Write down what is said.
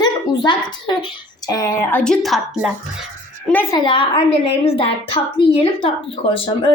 Uzaktır acı tatlı. Mesela annelerimiz der tatlı yiyelim tatlı konuşalım.